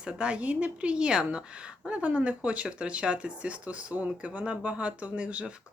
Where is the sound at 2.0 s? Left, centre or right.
Right.